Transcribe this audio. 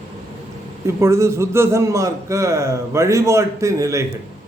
இப்பொழுது சுத்த சன்மார்க்க வழிபாட்டு நிலைகள்.